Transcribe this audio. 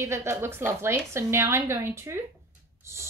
That looks lovely. So now I'm going to